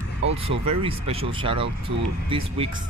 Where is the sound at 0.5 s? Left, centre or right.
Centre.